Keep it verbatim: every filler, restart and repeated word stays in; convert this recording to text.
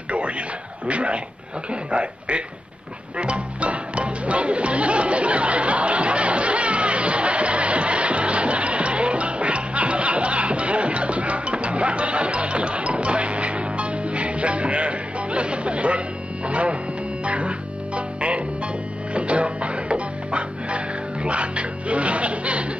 Door, you try. Okay. All right. It. Locked.